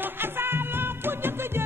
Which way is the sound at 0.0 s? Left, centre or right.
Right.